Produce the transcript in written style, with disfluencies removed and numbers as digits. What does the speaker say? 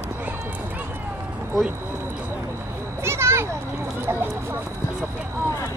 Oi. Se der!